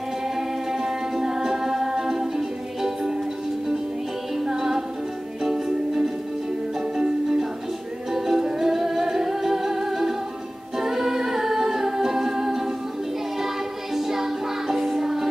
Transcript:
And the dreams that you dream of, dreams really do come true. Someday I wish upon a star.